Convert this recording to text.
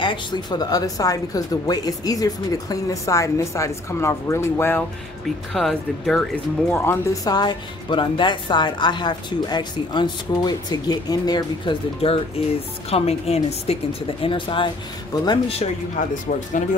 Actually for the other side, because the way it's easier for me to clean this side, and this side is coming off really well because the dirt is more on this side, but on that side I have to actually unscrew it to get in there because the dirt is coming in and sticking to the inner side. But let me show you how this works. It's going to be